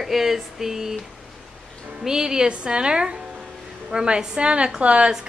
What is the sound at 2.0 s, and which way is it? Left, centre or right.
Speech, centre.